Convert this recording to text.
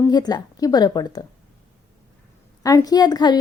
घेतला की बरं पडतं. आणखी यात घालूया.